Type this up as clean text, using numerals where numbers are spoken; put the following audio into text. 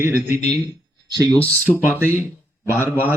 দিনে সেই অশ্রুপাতে বারবার।